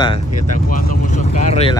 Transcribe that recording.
Y están jugando muchos carros y el